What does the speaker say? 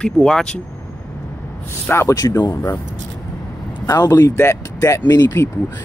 People watching, stop what you're doing, bro. I don't believe that many people.